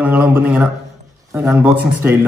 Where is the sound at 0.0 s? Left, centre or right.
Centre.